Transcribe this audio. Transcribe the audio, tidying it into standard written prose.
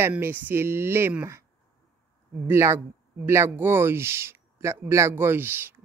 Ya Monsieur Lema Blagoj.